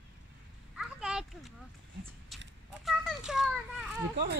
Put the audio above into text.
Wacht even. Ik had hem zo. Je kan.